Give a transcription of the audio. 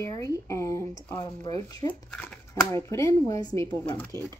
Berry and Autumn Road Trip. And what I put in was maple rum cake.